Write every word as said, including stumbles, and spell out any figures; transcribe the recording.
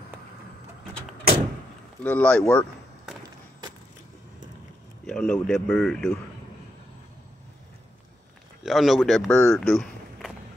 A little light work. Y'all know what that bird do. Y'all know what that bird do.